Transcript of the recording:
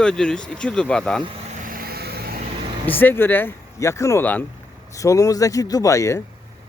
Gördüğünüz iki dubadan bize göre yakın olan solumuzdaki dubayı.